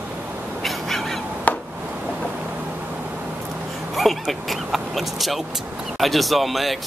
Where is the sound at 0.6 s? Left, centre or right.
Centre.